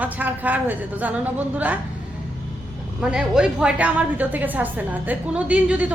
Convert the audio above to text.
ছাড়খাড় হয়ে যেত, জানো না বন্ধুরা? মানে ওই ভয়টা আমার ভিতর থেকে ছাড়ছে না। তাই কোনো দিন যদি।